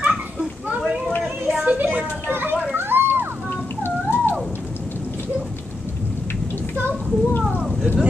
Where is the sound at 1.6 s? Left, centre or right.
Right.